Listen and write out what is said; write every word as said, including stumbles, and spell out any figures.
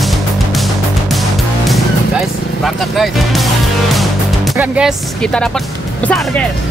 Guys, berangkat guys. Kan guys, kita dapat besar guys.